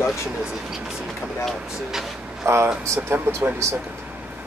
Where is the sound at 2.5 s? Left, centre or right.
Right.